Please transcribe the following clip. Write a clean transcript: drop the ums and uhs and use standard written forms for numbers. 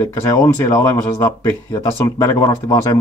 Eli se on siellä olemassa se tappi, ja tässä on nyt melko varmasti vaan.